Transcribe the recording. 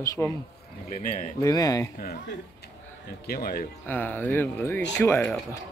इसको हम लेने आए। लेने आए। हाँ, क्यों आए हो? हाँ, ये क्यों आए आप?